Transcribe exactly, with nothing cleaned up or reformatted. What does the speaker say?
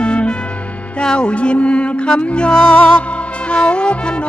เจ้ายินคำยอเขาพน